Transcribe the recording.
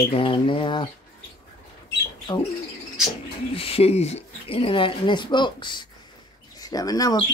Down there. Oh, she's in and out nest box. She'll have another.